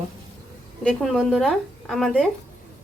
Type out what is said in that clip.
দেখুন বন্ধুরা, আমাদের